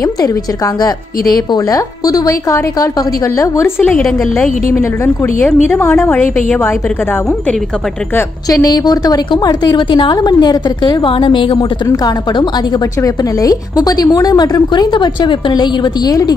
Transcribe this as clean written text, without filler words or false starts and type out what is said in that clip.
தெரிவிச்சிருக்காங்க. இதே போல புதுவை, காரைக்கால் பகுதிகளில் ஒரு சில இடங்கள்ல இடிமின்னலுடன் கூடிய மிதமான மழை பெய்ய வாய்ப்பு இருக்கதாகவும் தெரிவிக்கப்பட்டிருக்கு. சென்னையை பொறுத்தவரைக்கும் அடுத்த 24 மணி நேரத்திற்கு வான மேகமூட்டத்துடன் காணப்படும். அதிகபட்ச வெப்பநிலை 33 மற்றும் குறைந்தபட்ச வெப்பநிலை 27.